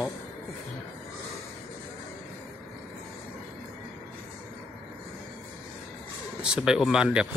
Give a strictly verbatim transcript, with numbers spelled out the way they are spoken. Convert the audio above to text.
Sân bay Oman đẹp.